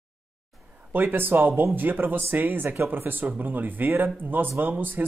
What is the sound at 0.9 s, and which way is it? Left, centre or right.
Speech, right.